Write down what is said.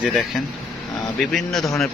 যে দেখেন বিভিন্ন ধরনের।